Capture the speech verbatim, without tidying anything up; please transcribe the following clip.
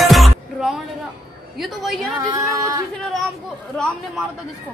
रावण राम, ये तो वही है ना जिसमें वो जिसने राम को राम ने मारा था जिसको।